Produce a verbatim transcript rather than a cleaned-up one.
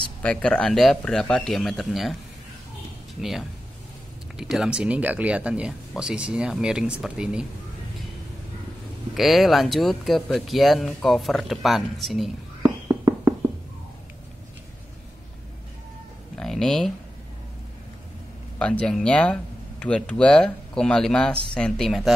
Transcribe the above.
Speaker Anda berapa diameternya. Sini ya. Di dalam sini nggak kelihatan ya, posisinya miring seperti ini. Oke, lanjut ke bagian cover depan sini. Nah, ini panjangnya dua puluh dua koma lima sentimeter.